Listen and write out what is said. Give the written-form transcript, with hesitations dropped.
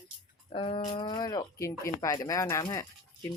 เออลูกกินกินไปเดี๋ยวแม่เอาน้ำให้กิน